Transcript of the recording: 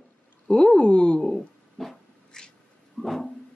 Ooh.